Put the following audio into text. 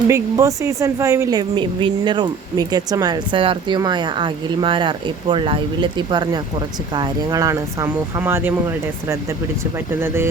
Big boss season 5-ലെ വിന്നറും മികച്ച മത്സരാർത്ഥിയുമായ അഖിൽ മാരാർ ഇപ്പോൾ ലൈവിലെത്തി പറഞ്ഞ കുറച്ച് കാര്യങ്ങളാണ് സമൂഹ മാധ്യമങ്ങളുടെ ശ്രദ്ധ പിടിച്ചു പറ്റുന്നത്.